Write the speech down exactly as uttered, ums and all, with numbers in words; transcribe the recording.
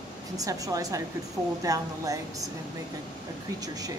Conceptualize how you could fold down the legs and make a, a creature shape.